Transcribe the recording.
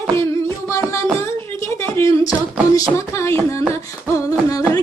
Yuvarlanır giderim, çok konuşma kaynana, oğlun alır.